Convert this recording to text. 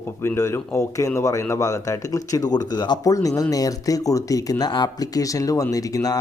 വിൻഡോയിലും okay എന്ന് പറയുന്ന ഭാഗത്തായിട്ട് ക്ലിക്ക് ചെയ്ത് കൊടുക്കുക. അപ്പോൾ നിങ്ങൾ നേരത്തെ കൊടുത്തിരിക്കുന്ന ആപ്ലിക്കേഷനിൽ വന്നിരിക്കുന്ന